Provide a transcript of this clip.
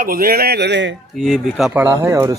ये बिका पड़ा है और।